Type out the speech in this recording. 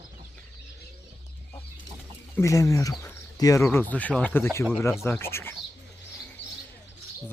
Bilemiyorum. Diğer horoz da şu arkadaki, bu biraz daha küçük.